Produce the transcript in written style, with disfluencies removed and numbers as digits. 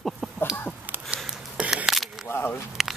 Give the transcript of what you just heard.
That's really loud.